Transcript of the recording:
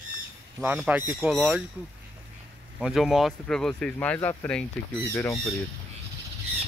Lá no Parque Ecológico, onde eu mostro pra vocês mais à frente aqui o Ribeirão Preto.